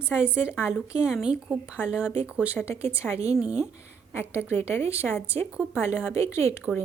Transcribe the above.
সাইজের আলুকে আমি খুব ভালোভাবে খোসাটাকে ছাড়িয়ে নিয়ে একটা গ্রেটারের সাহায্যে খুব ভালোভাবে গ্রেট করে।